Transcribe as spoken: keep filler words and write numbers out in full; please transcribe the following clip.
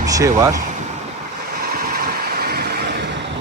Bir şey var.